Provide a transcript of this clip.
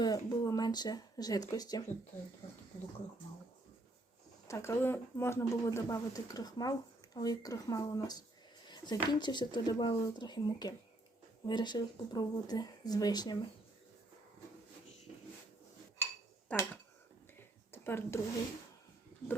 Було менше жидкості. Тут просто було крохмалу. Так, але можна було додати крахмал, але як крахмал у нас закінчився, то додали трохи муки. Вирішили спробувати з вишнями. Так, тепер другий.